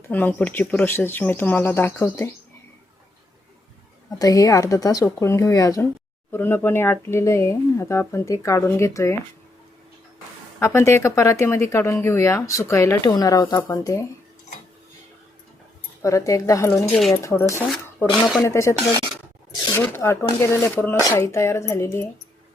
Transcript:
तर मग पुढची प्रोसेस मी तुम्हाला दाखवते. आता हे अर्धा तास उकळून घेऊया. अजून पूर्णपणे आटलेलं आहे. आता आपण ते काढून घेतोय. आपण ते एका परातीमध्ये काढून घेऊया. सुकायला ठेवणार आहोत आपण ते. परत एकदा हलवून घेऊया थोडंसं. पूर्णपणे त्याच्यातलं दूध आटून गेलेलं आहे, पूर्ण साई तयार झालेली आहे.